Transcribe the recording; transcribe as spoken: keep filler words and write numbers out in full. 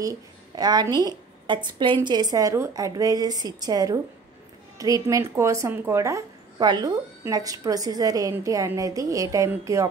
అని ఎక్స్ప్లెయిన్ చేశారు, అడ్వైజెస్ ఇచ్చారు. ట్రీట్మెంట్ కోసం కూడా వాళ్ళు నెక్స్ట్ ప్రొసీజర్ ఏంటి అనేది, ఏ టైంకి.